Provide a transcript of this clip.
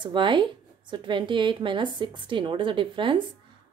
Y. So 28 minus 16, what is the difference?